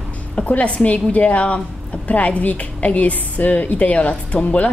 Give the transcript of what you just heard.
Akkor lesz még ugye a Pride Week egész ideje alatt tombola.